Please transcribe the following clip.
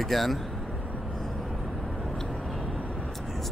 Again. He's